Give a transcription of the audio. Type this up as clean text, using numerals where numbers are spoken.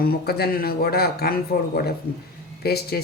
మొక్కజొన్న కూడా కార్న్ఫ్లోర్ కూడా పేస్ట్ చేసి.